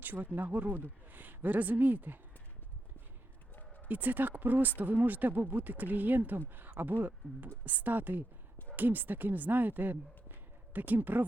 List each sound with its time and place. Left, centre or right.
0.0 s speech: right
3.8 s speech: right